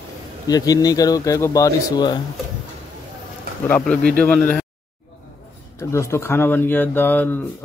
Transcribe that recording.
यकीन नहीं करो कहीं को बारिश हुआ है। और आप लोग वीडियो बने रहे। तो दोस्तों खाना बन गया, दाल।